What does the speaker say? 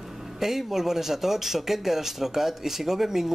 Ei, molt bones a tots, sóc Edgar Astrocat i sigueu benvinguts.